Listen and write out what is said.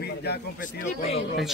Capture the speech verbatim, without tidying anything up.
Ya ha competido con los El